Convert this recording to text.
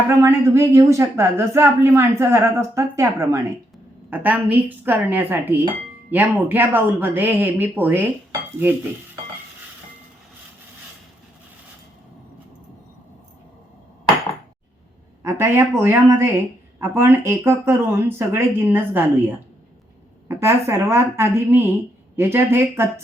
त्याप्रमाणे तुम्ही घेऊ शकता, जसं आपली माणसं घरात असतात त्याप्रमाणे. आता मिक्स करण्यासाठी या मोठ्या बाऊलमध्ये हे मी पोहे घेते. आता या पोह्यामध्ये आपण एकक करून सगळे जिन्नस घालूया. आता सर्वात आधी मी याच्यात हे कच्चं